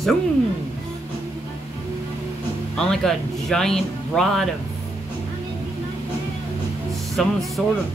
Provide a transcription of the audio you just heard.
Zoom! On like a giant rod of some sort of